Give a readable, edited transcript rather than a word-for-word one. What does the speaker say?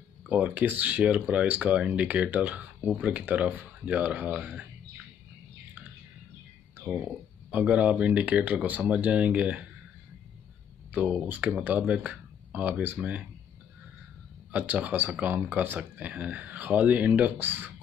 और किस share price का इंडिकेटर ऊपर की तरफ जा रहा है। तो अगर आप इंडिकेटर को समझ जाएंगे तो उसके मुताबिक आप इसमें अच्छा खासा काम कर सकते हैं। खाली इंडेक्स।